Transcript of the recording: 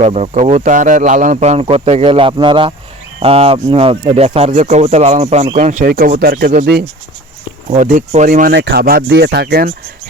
করবেন। কবুতরের লালন পালন করতে গেলে আপনারা রেসার যে কবুতর লালন পালন করেন সেই কবুতরকে যদি অধিক পরিমাণে খাবার দিয়ে থাকেন,